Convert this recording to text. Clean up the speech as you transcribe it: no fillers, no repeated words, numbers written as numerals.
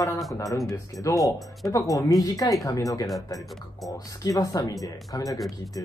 らなくなるんですけど、やっぱこう短い髪の毛だったりとか、こうすきばさみで髪の毛を切ってる。